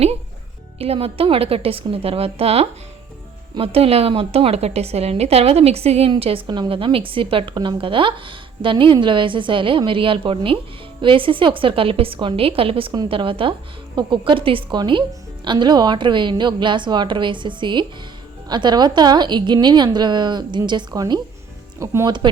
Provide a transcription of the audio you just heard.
ఇలా మొత్తం వడకట్టేసుకున్న తర్వాత మొత్తం ఇలాగ మొత్తం వడకట్టేసేయాలండి. తర్వాత మిక్సీ చేసుకున్నాం కదా, మిక్సీ పట్టుకున్నాం కదా, దాన్ని ఇందులో వేసేసేయాలి. ఆ మిరియాల పొడిని వేసేసి ఒకసారి కలిపేసుకోండి. కలిపేసుకున్న తర్వాత ఒక కుక్కర్ తీసుకొని అందులో వాటర్ వేయండి. ఒక గ్లాస్ వాటర్ వేసేసి ఆ తర్వాత ఈ గిన్నెని అందులో దించేసుకొని ఒక మూత.